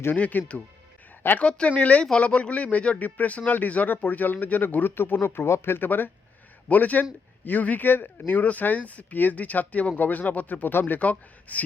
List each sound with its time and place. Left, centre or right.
0.2 s speech: left
6.7 s speech: left
8.3 s speech: left